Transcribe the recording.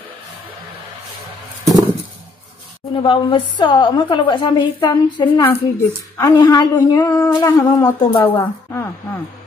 Guna bawang besar. Kalau buat sambal hitam ni senang kerja. Ha, ni halusnya lah memotong bawang. Ha.